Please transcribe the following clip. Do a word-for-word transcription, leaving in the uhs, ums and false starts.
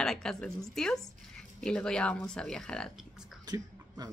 A casa de sus tíos y luego ya vamos a viajar a Atlixco. Sí.